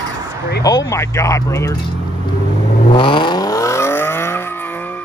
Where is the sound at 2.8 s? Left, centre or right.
Centre.